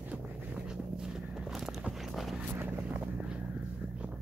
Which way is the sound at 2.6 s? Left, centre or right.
Right.